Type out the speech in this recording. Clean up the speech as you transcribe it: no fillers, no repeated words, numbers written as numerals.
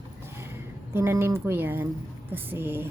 Tinanim ko yan kasi.